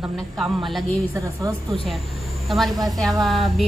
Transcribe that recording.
તમને કામમાં લાગે એવી સરસ વસ્તુ છે. તમારી પાસે આવા બે.